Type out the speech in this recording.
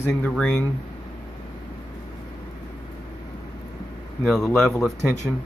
The ring, the level of tension.